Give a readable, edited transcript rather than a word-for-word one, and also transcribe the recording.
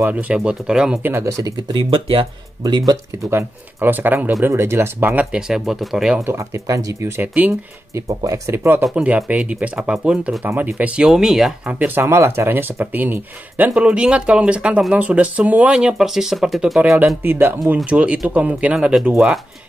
Dulu saya buat tutorial mungkin agak sedikit ribet ya, belibet gitu kan. Kalau sekarang mudah-mudahan udah jelas banget ya saya buat tutorial untuk aktifkan GPU setting di Poco X3 Pro ataupun di HP device apapun, terutama di Xiaomi ya. Hampir sama lah caranya seperti ini. Dan perlu diingat kalau misalkan teman-teman sudah semuanya persis seperti tutorial dan tidak muncul, itu kemungkinan ada dua.